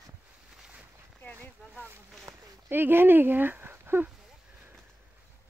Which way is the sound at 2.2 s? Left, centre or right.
Right.